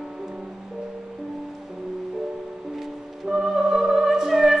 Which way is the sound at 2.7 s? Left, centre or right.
Centre.